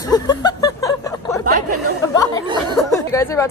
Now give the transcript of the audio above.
Bye, Kendall. Bye. You guys are about